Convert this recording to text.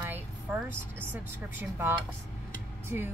My first subscription box to